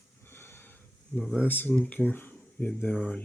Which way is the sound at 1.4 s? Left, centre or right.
Left.